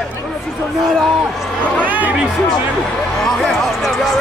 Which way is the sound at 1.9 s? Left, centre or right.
Right.